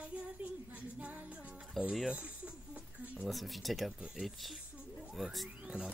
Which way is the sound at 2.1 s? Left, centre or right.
Centre.